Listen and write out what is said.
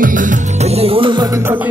എന്റെ കുടുംബത്തിൽ.